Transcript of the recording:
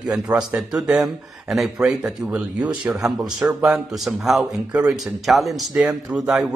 You entrusted to them, and I pray that you will use your humble servant to somehow encourage and challenge them through thy